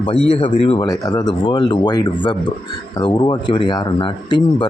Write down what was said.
வையக விரிவு வலை, அதாவது world wide web, அதை உருவாக்கியவர் யாருன்னா டிம்.